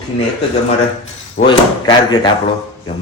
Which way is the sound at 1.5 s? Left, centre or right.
Centre.